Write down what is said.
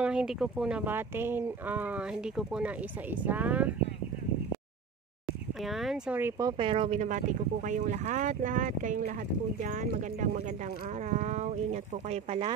Mga hindi ko po nabati, hindi ko po na isa-isa. Ayan, sorry po, pero binabati ko po kayong lahat, kayong lahat po dyan. Magandang magandang araw. Ingat po kayo pala.